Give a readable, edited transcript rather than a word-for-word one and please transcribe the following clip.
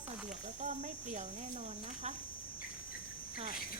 สะดวกแล้วก็ไม่เปลี่ยวแน่นอนนะคะ ค่ะ